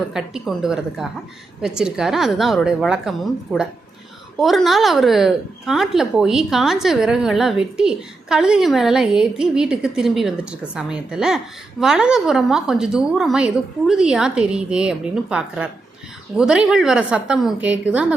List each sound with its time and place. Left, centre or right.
0.1 s a woman's voice: centre